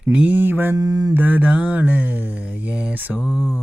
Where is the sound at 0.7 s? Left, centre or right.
Right.